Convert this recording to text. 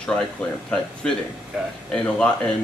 Tri-clamp type fitting. Okay. And